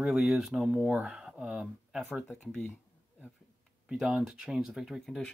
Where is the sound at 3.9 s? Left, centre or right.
Centre.